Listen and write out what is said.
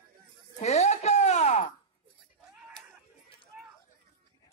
కేక!